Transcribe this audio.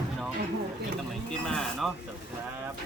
พี่น้องเจอกันใหม่คลิปหน้าเนาะสวัสดีครับ